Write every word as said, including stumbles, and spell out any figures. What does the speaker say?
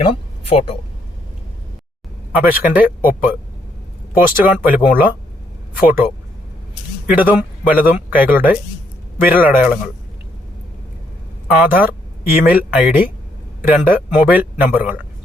Photo, അപേക്ഷകന്റെ ഒപ്പ്, post card വലിപ്പമുള്ള photo, ഇടതും വലതും കൈകളുടെ വിരലടയാളങ്ങൾ, ആധാർ, email I D, രണ്ട് മൊബൈൽ നമ്പറുകൾ.